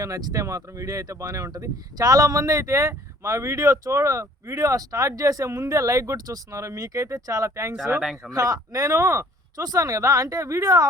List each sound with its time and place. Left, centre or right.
0.3 s speech: right
6.1 s speech: right
8.0 s speech: centre
8.3 s speech: right
9.6 s speech: right